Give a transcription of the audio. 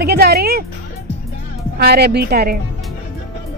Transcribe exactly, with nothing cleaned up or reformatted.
के जा रहे हैं, आ रहे बीट आ रहे हैं।